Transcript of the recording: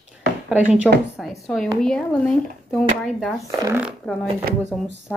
Pra gente almoçar. É só eu e ela, né? Então vai dar sim pra nós duas almoçar.